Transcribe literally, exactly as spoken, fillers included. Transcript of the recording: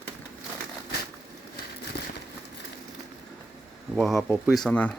Вага пописана.